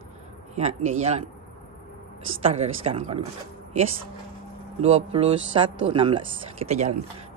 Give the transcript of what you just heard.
Ya, dia jalan. Start dari sekarang kawan-kawan. Yes. 21.16 kita jalan.